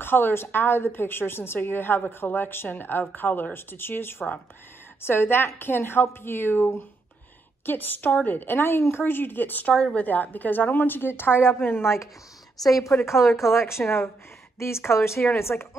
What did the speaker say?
colors out of the pictures, and so you have a collection of colors to choose from. So that can help you get started. And I encourage you to get started with that, because I don't want you to get tied up in, like, say you put a color collection of these colors here and it's like,